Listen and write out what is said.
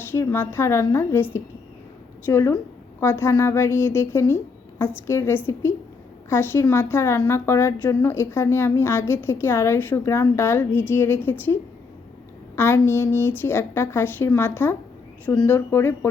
খাসির মাথা রান্নার রেসিপি। চলুন কথা না বাড়িয়ে দেখে নিই আজকের রেসিপি। খাসির মাথা রান্না করার জন্য এখানে আমি আগে থেকে 250 গ্রাম ডাল ভিজিয়ে রেখেছি আর নিয়ে নিয়েছি একটা খাসির মাথা সুন্দর করে।